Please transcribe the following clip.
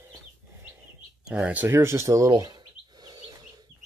All right, so here's just a little